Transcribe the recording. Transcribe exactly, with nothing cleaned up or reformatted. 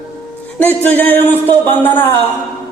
নিশ্চয়ই এই সমস্ত বান্দারা।